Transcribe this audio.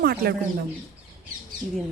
మాట్లాడుకుందాం. ఇది.